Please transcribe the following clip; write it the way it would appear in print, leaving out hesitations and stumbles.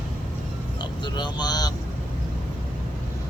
Abdur Rahman.